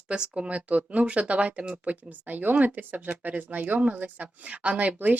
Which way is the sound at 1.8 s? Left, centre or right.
Right.